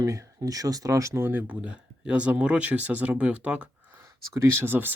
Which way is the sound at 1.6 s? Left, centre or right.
Centre.